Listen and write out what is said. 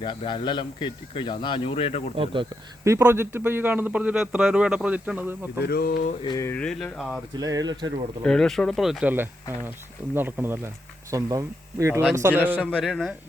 വെള്ളം കയറ്റി കഴിഞ്ഞാൽ അന്ന് 500 രൂപയായിട്ട് കൊടുത്തു. ഓക്കെ. ഈ പ്രോജക്റ്റ് ഇപ്പോൾ ഈ കാണുന്ന പ്രോജക്റ്റ് എത്ര രൂപയുടെ പ്രോജക്റ്റാണത് മൊത്തം? ഇതൊരു 6 7 ലക്ഷം രൂപ കൊടുത്തോളൂ. 7 ലക്ഷം രൂപയുടെ പ്രോജക്റ്റ് അല്ലേ നടക്കണതല്ലേ? സ്വന്തം വീട്ടിലുള്ള 5 ലക്ഷം വരെയാണ്.